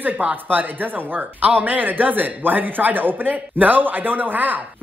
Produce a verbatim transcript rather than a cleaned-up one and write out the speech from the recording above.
Music box, but it doesn't work. Oh man, it doesn't. Well, have you tried to open it? No, I don't know how.